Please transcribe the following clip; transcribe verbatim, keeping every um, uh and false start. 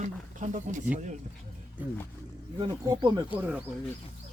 판다 보면 사요. 이거는 꽃범의 꼬리라고. 이게.